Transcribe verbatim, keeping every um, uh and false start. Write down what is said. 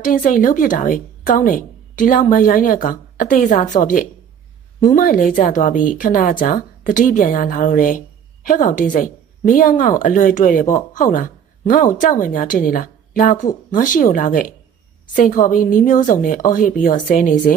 တင်စိန်လှုပ်ပစ်တာပဲကောင်းတယ်ဒီလောက်မရိုင်းတဲ့ကောင်အသေးစားစော်ပစ်မူးမိုက်လဲကျသွားပြီးခဏကြာသတိပြန်ရလာတော့တယ်ဟဲ့ကောင်တင်းစိန်မင်းကငါ့ကိုအလွယ်တွေ့တယ်ပေါ့ဟုတ်လားငါ့ကိုကြောက်မယ်များထင်နေလားလာခုငါရှိကိုလာခဲ့စိန်ခေါ်ပြီးနီးမျိုးစုံနဲ့အော်ဟစ်ပြီးတော့ဆဲနေစဉ်။